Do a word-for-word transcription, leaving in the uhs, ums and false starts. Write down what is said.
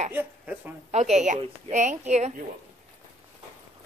Yeah, that's fine. Okay, yeah. Thank you. You're welcome.